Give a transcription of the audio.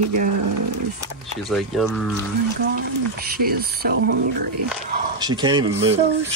He goes. She's like, yum. Oh my God, she is so hungry. She can't even move. So